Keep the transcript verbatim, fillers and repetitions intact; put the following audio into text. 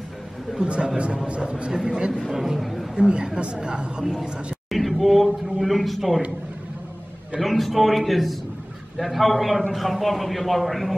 Need to go through long story. The long story is that how Umar ibn Khattab radiallahu anhu.